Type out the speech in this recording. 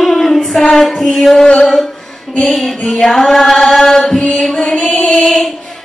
साथियों, दे दिया भीम ने।